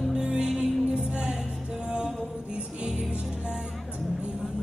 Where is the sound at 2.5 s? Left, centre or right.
Right.